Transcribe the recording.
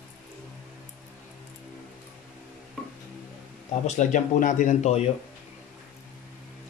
Tapos lagyan po natin ng toyo.